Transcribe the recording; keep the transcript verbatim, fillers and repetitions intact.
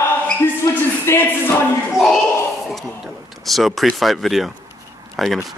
He's switching stances on you. It's Modelo time. So pre-fight video. How you gonna?